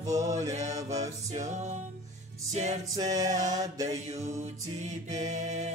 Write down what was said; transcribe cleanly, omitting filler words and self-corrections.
Воля во всем, сердце отдаю тебе.